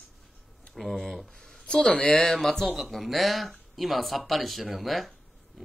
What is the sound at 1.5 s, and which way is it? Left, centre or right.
Speech, centre.